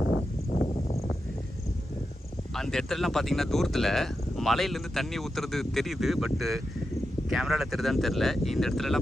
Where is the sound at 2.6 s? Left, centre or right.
Centre.